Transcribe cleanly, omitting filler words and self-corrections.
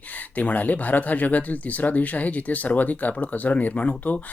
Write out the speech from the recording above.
ते म्हणाले, भारत हा जगातील तिसरा देश आहे जिथे सर्वाधिक कापड कचरा निर्माण होतो.